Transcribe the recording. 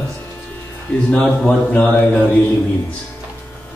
Is not what Narayana really means.